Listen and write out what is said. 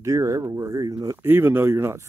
Deer everywhere here, even though you're not